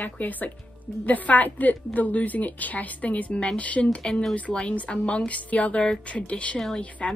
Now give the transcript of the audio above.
Acquiesce, like the fact that the losing at chess thing is mentioned in those lines amongst the other traditionally